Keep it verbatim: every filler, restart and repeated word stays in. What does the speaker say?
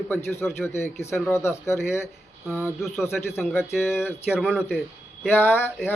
पंचवीस वर्ष होते. किसनराव दासकर हे अ, दूध सोसायटी संघाचे चेअरमन होते. या ह्या.